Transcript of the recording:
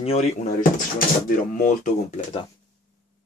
Signori, una recensione davvero molto completa.